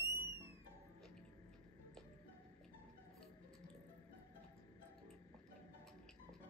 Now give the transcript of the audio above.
(no speech)